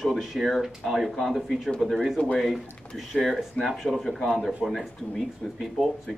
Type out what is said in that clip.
Show the share your calendar feature, but there is a way to share a snapshot of your calendar for the next 2 weeks with people. So you